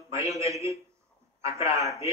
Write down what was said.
భయం కలిగి అక్కడ.